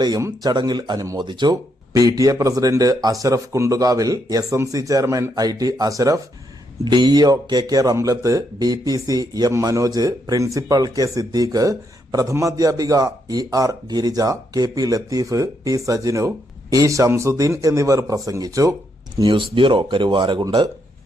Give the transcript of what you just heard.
ചടങ്ങിൽ അനുമോദിച്ചു. PTA president Ashraf Kundukavil, SMC chairman IT Ashraf, DEO KK Ramlath, BPC M Manoj, principal K Siddique, പ്രഥമാധ്യാപിക ER Girija, KP Latheef, P Sajinu, E Shamsuddin എന്നിവർ പ്രസംഗിച്ചു. News bureau, Karuvarakundu.